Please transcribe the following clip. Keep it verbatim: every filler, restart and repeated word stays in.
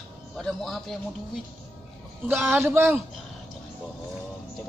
Pada mau apa yang mau duit? Nggak ada, Bang. Ya, jangan bohong. Coba.